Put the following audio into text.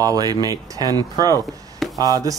Huawei Mate 10 Pro. This